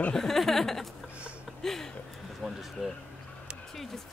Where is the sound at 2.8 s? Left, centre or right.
Centre.